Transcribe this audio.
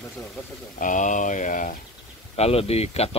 Betul, betul. Oh ya. Kalau di